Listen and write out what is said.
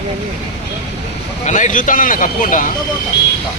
అన్న ఇటు చూస్తానన్న కప్పుకుంటా.